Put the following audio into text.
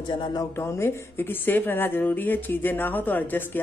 जाना लॉकडाउन में, क्योंकि सेफ रहना जरूरी है। चीजें ना हो तो एडजस्ट किया।